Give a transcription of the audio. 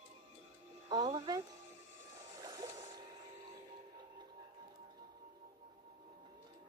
All of it?